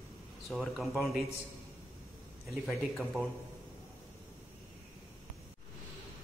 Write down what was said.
So our compound is aliphatic compound.